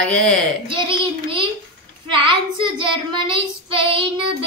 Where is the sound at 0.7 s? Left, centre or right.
Right.